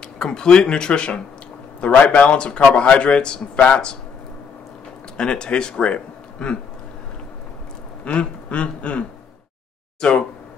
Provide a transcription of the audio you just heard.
Complete nutrition, the right balance of carbohydrates and fats, and it tastes great. So.